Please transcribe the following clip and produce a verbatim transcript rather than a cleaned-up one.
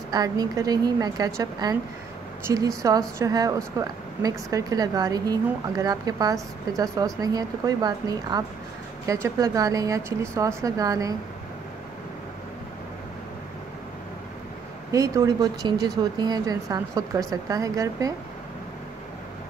Add नहीं कर रही, मैं ketchup and chilli sauce जो है उसको मिक्स करके लगा रही हूँ। अगर आपके पास पिज़्ज़ा सॉस नहीं है तो कोई बात नहीं, आप केचप लगा लें या चिली सॉस लगा लें। यही थोड़ी बहुत चेंजेस होती हैं जो इंसान ख़ुद कर सकता है घर पे।